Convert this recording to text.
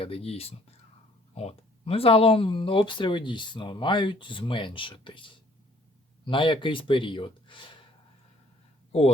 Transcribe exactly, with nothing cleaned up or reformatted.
Дійсно. От. Ну і загалом обстріли дійсно мають зменшитись на якийсь період.